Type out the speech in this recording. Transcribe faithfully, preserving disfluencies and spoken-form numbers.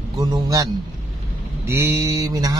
Gunungan di Minahasa.